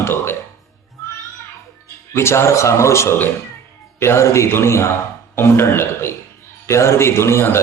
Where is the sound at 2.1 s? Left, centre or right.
Left.